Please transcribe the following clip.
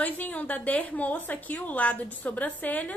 2 em 1 da Dermosa aqui, o lado de sobrancelha.